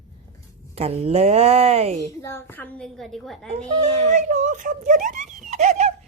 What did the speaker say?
กันเลย ลองคำหนึ่งก่อนดีกว่านะเนี่ย เฮ้ยรอคำเดียวเดี๋ยวเดี๋ยวเดี๋ยวเดี๋ยว